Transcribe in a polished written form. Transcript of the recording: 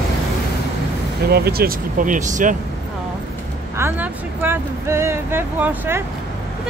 Chyba wycieczki po mieście. O. A na przykład we Włoszech.